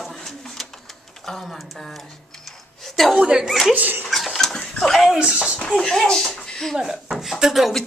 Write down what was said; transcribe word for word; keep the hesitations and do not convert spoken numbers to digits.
Oh my gosh. Oh, there. Oh, hey, shh, hey, hey.